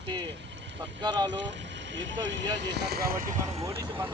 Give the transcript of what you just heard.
సత్కారాలు ఎంతో విజయాలు చేసినారు కాబట్టి మనం ఓడిసి.